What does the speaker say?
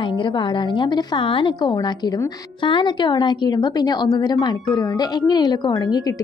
ഭയങ്കര പാടാണ്. ഞാൻ പിന്നെ ഫാനൊക്കെ ഓണാക്കിയിടും. ഫാനൊക്കെ ഓണാക്കിയിടുമ്പോൾ പിന്നെ 1.5 മണിക്കൂർ കൊണ്ട് എങ്ങനെയെങ്കിലുമൊക്കെ ഉണങ്ങി കിട്ടി.